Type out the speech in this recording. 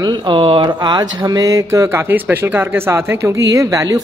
और आज हमें एक काफ़ी स्पेशल कार के साथ हैं क्योंकि ये वैल्यू।